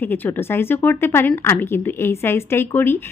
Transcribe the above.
থেকে ছোটো সাইজও করতে পারেন, আমি কিন্তু এই সাইজটাই করি।